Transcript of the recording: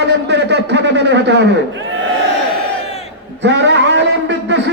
আলেমদের তত্ত্বাবধানে হতে হবে। যারা আলেম বিদ্বেষী।